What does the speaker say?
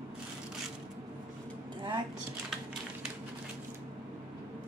Tac.